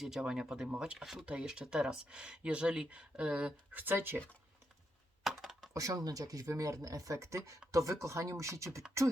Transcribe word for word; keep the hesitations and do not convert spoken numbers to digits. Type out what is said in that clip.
Działania podejmować. A tutaj jeszcze teraz, jeżeli y, chcecie osiągnąć jakieś wymierne efekty, to wy, kochani, musicie być czujni.